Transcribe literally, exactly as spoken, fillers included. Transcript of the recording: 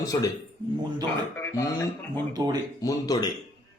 मुनसुडी. मुंतोडे. मुंतोडे. मुनतोडे.